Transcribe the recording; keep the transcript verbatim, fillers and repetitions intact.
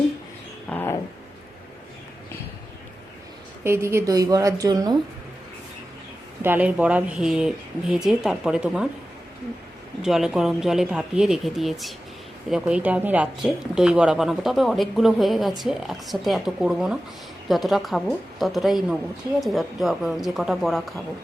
আর এইদিকে দই বড়ার জন্য ডালের বড়া ভেজে তারপরে তোমার জলে, গরম জলে ভাপিয়ে রেখে দিয়েছি। দেখো, এইটা আমি রাত্রে দই বড়া বানাবো। তবে অনেকগুলো হয়ে গেছে, একসাথে এত করবো না, যতটা খাবো ততটাই নেবো, ঠিক আছে? যে কটা বড়া খাবো।